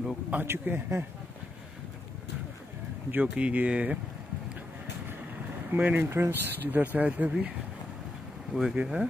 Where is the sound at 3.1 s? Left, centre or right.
Centre.